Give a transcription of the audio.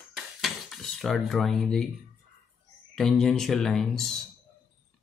Start drawing the tangential lines.